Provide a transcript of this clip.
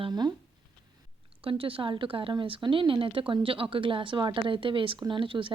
కొంచెం సాల్ట్ కారం వేసుకొని నేనైతే కొంచెం ఒక గ్లాస్ వాటర్ అయితే వేసుకున్నాను. చూసారు.